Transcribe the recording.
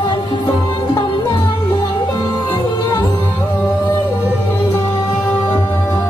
นสร้างตำนานเมืองน่านล้านนา